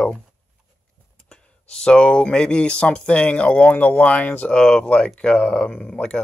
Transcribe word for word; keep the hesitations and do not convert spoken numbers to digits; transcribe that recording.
So maybe something along the lines of like, um, like a